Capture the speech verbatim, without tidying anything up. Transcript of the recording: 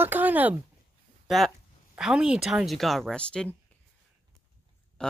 What kind of bad? How many times you got arrested?